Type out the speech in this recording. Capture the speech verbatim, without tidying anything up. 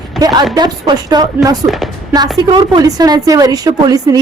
हे अद्याप स्पष्ट नसून नाशिक रोड पोलीस ठाण्याचे वरिष्ठ पोलीस.